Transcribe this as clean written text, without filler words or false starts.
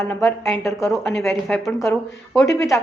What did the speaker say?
Number enter કરો અને verify પણ કરો. ઓટીપી.